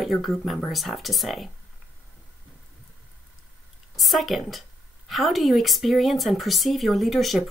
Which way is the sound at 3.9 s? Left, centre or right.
Centre.